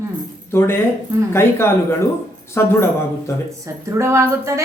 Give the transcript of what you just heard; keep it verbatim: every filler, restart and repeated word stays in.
ತೊಡೆ, ಕೈಕಾಲುಗಳು ಸದೃಢವಾಗುತ್ತವೆ. ಸದೃಢವಾಗುತ್ತದೆ.